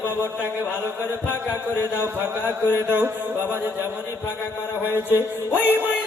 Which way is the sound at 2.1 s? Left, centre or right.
Right.